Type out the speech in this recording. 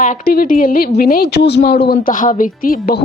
ಆಕ್ಟಿವಿಟಿಯಲ್ಲಿ Vinay choose ಮಾಡುವಂತಹ ವ್ಯಕ್ತಿ ಬಹು.